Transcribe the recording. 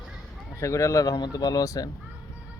আশা করি আল্লাহর রহমতে ভালো আছেন।